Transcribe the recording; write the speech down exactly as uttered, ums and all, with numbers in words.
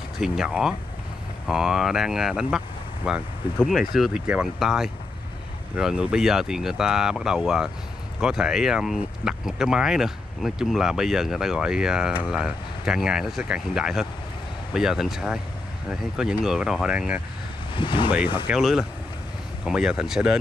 Thuyền nhỏ họ đang đánh bắt, và thuyền thúng ngày xưa thì chèo bằng tay, rồi người bây giờ thì người ta bắt đầu có thể đặt một cái máy nữa. Nói chung là bây giờ người ta gọi là càng ngày nó sẽ càng hiện đại hơn. Bây giờ Thịnh sai thấy có những người bắt đầu họ đang chuẩn bị họ kéo lưới lên. Còn bây giờ Thịnh sẽ đến.